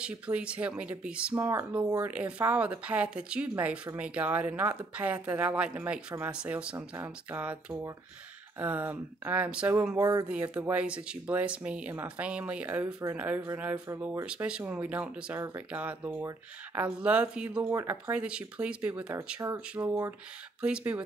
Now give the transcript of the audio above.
You please help me to be smart, Lord, and follow the path that you've made for me, God, and not the path that I like to make for myself sometimes, God, for I am so unworthy of the ways that you bless me and my family over and over and over, Lord, especially when we don't deserve it, God, Lord. I love you, Lord. I pray that you please be with our church, Lord. Please be with